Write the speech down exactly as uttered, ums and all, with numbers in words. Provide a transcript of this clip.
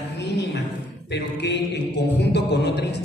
Mínima, pero que en conjunto con otra institución.